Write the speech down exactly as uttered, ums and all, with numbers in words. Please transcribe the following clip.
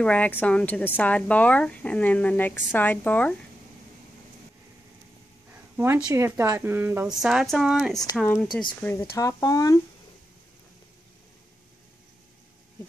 Racks onto the sidebar and then the next sidebar. Once you have gotten both sides on, it's time to screw the top on. You've